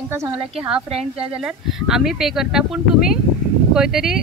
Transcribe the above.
तांकां सांगलें की हाफ रेंट जाय जाल्यार आमी पे करता, पूण तुमी खंय तरी.